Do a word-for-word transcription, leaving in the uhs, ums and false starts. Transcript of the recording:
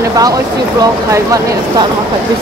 Bagwi si vlog khaimani start ma khai.